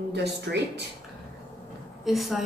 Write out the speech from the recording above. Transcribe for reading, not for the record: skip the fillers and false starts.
The street? Yes, I